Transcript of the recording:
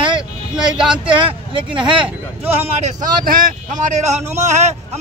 नहीं जानते हैं, लेकिन हैं जो हमारे साथ हैं, हमारे रहनुमा है।